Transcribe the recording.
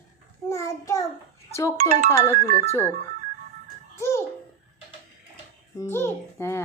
চোখ তো ওই কালোগুলো চোখ। হ্যাঁ।